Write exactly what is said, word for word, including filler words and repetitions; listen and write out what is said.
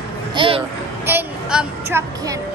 And, Yeah. and um, Tropicana.